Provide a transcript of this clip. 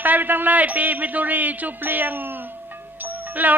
ตายไปตั้งหลายปี มิตุรีชุบเลี้ยง แล้ว